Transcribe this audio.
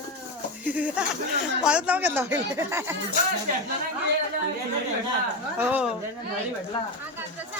माझंच नाव घेतलं पहिले. हो.